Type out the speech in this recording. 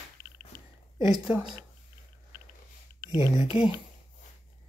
Estos y el de aquí.